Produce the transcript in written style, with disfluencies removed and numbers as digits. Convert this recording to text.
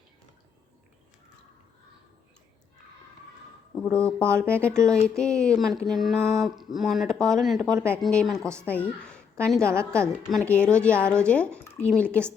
ఇప్పుడు పాల ప్యాకెట్లో అయితే మనకి నిన్న మొన్నటి పాలు నిన్నటి పాలు ప్యాకింగ్ అయ్యి మనకు వస్తాయి. కానీ ఇది అలా కాదు, మనకి ఏ రోజు ఆ రోజే ఈ మిల్క్ ఇస్తారు.